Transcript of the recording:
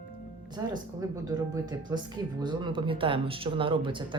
Зараз, коли буду робити плаский вузол, ми пам'ятаємо, що вона робиться так.